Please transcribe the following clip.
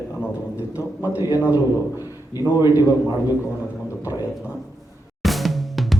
ಅನ್ನೋದು ಒಂದಿತ್ತು. ಮತ್ತು ಏನಾದರೂ ಇನೋವೇಟಿವ್ ಆಗಿ ಮಾಡಬೇಕು ಅನ್ನೋದು ಒಂದು ಪ್ರಯತ್ನ.